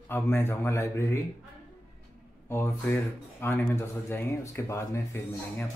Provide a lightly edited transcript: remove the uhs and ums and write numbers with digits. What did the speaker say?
अब मैं जाऊंगा लाइब्रेरी और फिर आने में 10 बज जाएंगे, उसके बाद में फिर मिलेंगे अपन।